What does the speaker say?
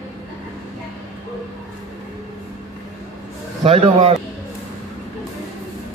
Side over.